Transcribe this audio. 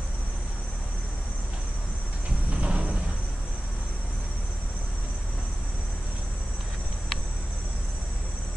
(no speech)